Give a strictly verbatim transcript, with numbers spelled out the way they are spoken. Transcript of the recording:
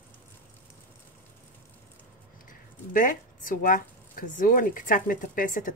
בצורה כזו, אני קצת מטפסת.